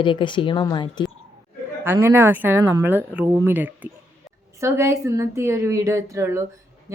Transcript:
ക്ഷീണം മാറ്റി. അങ്ങനെ അവസാനം നമ്മൾ റൂമിലെത്തി. സോ ഗൈസ്, ഇന്നത്തെ ഈ ഒരു വീഡിയോ ഇത്രേ ഉള്ളൂ.